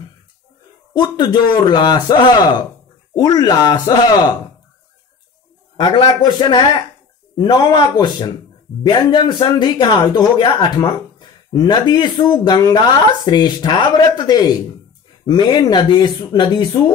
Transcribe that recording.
उत्जोल्लासः, उल्लासः। अगला क्वेश्चन है नौवां क्वेश्चन, व्यंजन संधि, हाँ ये तो हो गया आठवां। नदीषु गंगा श्रेष्ठा वर्तते में नदीषु।